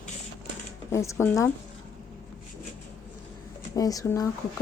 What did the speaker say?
వేసుకుందాం. వేసుకున్న కుక్కర్.